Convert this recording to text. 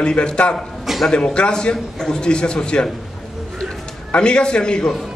Libertad, la democracia, la justicia social. Amigas y amigos,